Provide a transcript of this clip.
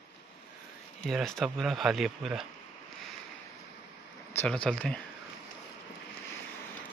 ये रास्ता पूरा खाली है पूरा। चलो चलते हैं।